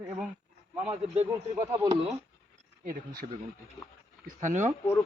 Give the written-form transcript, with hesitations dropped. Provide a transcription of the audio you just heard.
এবং মামা যে বেগুনটির কথা বললো, এই দেখুন সে বেগুনটি স্থানীয়।